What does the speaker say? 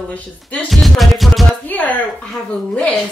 Delicious dishes right in front of us. Here, I have a list.